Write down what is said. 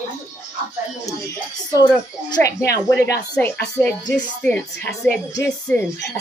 Slow the track down. What did I say? I said distance. I said dissing. I